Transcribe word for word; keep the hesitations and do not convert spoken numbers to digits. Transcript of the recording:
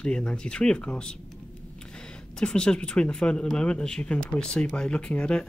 The N ninety-three, of course. Differences between the phone at the moment, as you can probably see by looking at it.